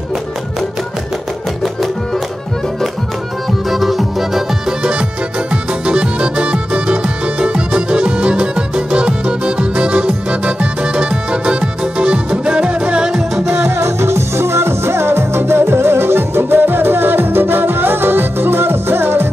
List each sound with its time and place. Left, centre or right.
3.7 s music: centre
5.5 s music: right
13.5 s music: right